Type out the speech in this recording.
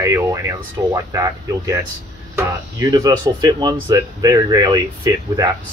or any other store like that, you'll get universal fit ones that very rarely fit without